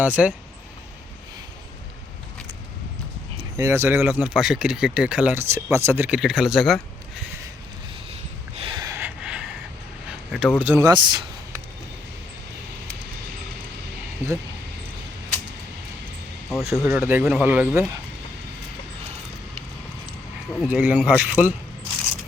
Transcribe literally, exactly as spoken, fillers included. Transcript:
আছে। এরা চলে গেল আপনার পাশে ক্রিকেটের খেলার, বাচ্চাদের ক্রিকেট খেলার জায়গা। এটা অর্জুন গাছ। অবশ্যই ভিডিওটা দেখবেন, ভালো লাগবে। দেখলেন ঘাস ফুল।